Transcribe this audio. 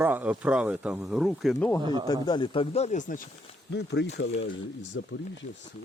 Праве там руки, ноги і так далі, так далі. Значить, ну і приїхали аж із Запоріжжя, з